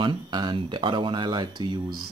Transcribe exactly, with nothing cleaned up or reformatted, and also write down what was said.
And the other one I like to use.